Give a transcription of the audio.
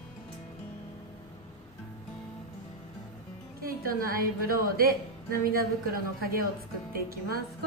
ケイトのアイブロウで涙袋の影を作っていきます。